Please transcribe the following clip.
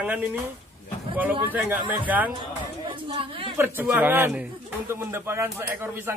Ini walaupun saya nggak megang, perjuangan untuk mendapatkan seekor pisang.